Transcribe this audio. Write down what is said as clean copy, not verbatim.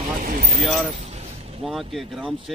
वहाँ के GRS, वहाँ के ग्राम।